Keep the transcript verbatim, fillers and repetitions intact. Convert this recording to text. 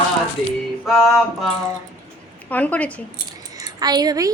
দে বাবা। অন করেছি। আর এইভাবেই।